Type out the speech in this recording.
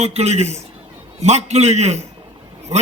ಮಕ್ಕಳಿಗೆ.